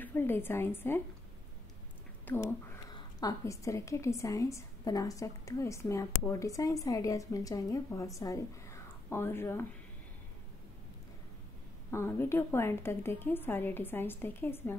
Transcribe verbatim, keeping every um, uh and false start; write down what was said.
Beautiful designs है, तो आप इस तरह के डिज़ाइंस बना सकते हो। इसमें आपको डिज़ाइंस आइडियाज़ मिल जाएंगे बहुत सारे। और वीडियो को एंड तक देखें, सारे डिज़ाइंस देखें। इसमें।